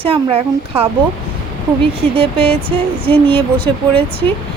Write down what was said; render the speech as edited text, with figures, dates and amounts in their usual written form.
আমরা এখন খাবো, খুবই খিদে পেয়েছে, যে নিয়ে বসে পড়েছি।